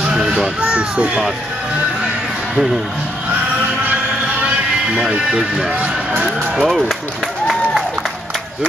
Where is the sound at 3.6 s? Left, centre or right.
Right.